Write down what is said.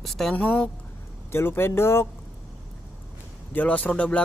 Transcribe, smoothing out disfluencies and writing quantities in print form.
Stand hook, jalu pedok, jalu as roda belakang.